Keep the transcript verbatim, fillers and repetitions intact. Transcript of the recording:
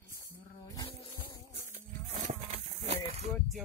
Bojo.